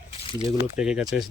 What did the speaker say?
যেগুলো পেকে গেছে।